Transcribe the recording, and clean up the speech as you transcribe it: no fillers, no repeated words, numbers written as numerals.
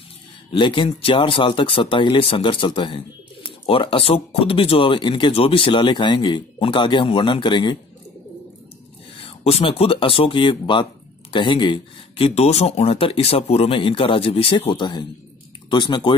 लेकिन 4 साल तक सत्ता के लिए संघर्ष चलता है। और अशोक खुद भी जो इनके जो भी शिलालेख आएंगे उनका आगे हम वर्णन करेंगे, उसमें खुद अशोक ये बात कहेंगे कि 269 ईसा पूर्व में इनका राज्याभिषेक होता है। तो इसमें कोई